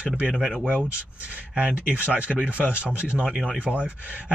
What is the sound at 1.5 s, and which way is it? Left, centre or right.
Speech, centre.